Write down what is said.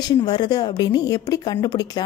வருது அப்படின்னு எப்படி கண்டுபிடிக்கலாம்?